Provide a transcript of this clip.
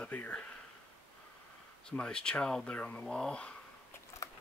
Up here. Somebody's child there on the wall.